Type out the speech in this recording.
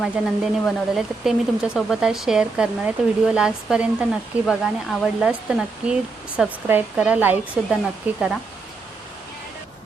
माझ्या नंदेने बनवलेलं आहे, तर ते मी तुमच्यासोबत आज शेअर करणार आहे. तर व्हिडिओ लास्टपर्यंत नक्की बघा आणि आवडलाच तर नक्की सबस्क्राईब करा, लाईकसुद्धा नक्की करा.